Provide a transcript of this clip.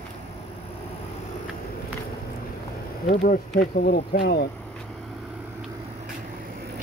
Airbrush takes a little talent.